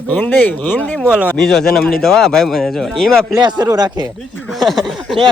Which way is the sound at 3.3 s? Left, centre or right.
Centre.